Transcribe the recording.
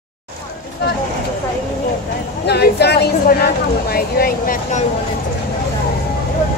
No, Danny's an animal, mate. You ain't met no one until you met Danny.